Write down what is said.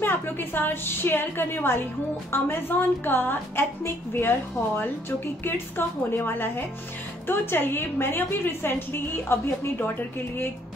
मैं आप लोग के साथ शेयर करने वाली हूँ अमेज़न का ethnic wear hall जो कि किड्स का होने वाला है। तो चलिए, मैंने अभी रिसेंटली अभी अपनी डॉटर के लिए